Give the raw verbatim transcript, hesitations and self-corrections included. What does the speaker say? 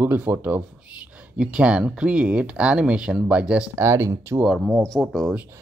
Google Photos, you can create animation by just adding two or more photos.